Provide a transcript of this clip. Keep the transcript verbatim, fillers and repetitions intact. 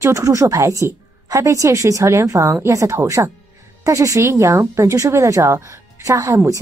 就处处受排挤，还被妾室乔莲房压在头上。但是史阴阳本就是为了找杀害母亲。